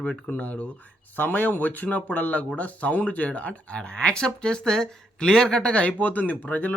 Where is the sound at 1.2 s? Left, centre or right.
Left; by 5.8 s centre.